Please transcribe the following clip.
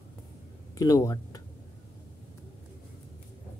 Kilowatt.